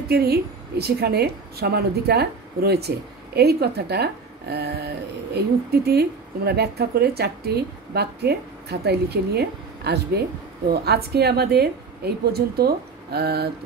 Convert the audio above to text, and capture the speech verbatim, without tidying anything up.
প্রত্যেকেরই সেখানে সমান অধিকার রয়েছে। এই কথাটা, এই উক্তিটি তোমরা ব্যাখ্যা করে চারটি বাক্যে খাতায় লিখে নিয়ে আসবে। তো আজকে আমাদের এই পর্যন্ত।